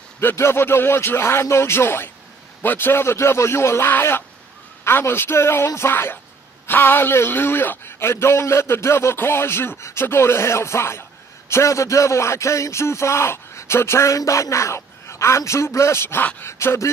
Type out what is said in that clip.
The devil don't want you to have no joy. But tell the devil you a liar. I'm going to stay on fire. Hallelujah. And don't let the devil cause you to go to hellfire. Tell the devil I came too far to turn back now. I'm too blessed to be.